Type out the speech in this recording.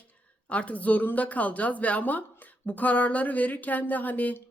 Artık zorunda kalacağız ve ama bu kararları verirken de hani.